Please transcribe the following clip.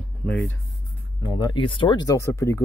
Made and all that. Storage is also pretty good.